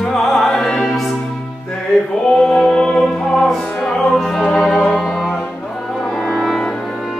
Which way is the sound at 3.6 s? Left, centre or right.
Left.